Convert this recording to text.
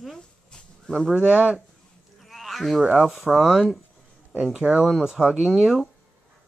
Remember that? You were out front and Carolyn was hugging you?